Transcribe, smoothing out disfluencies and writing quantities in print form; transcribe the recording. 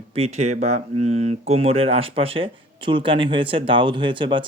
পিঠে বা কোমরের আশপাশে চুলকানি হয়েছে, দাউদ হয়েছে বা।